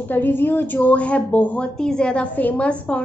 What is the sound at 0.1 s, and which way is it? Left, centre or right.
A woman's voice, left.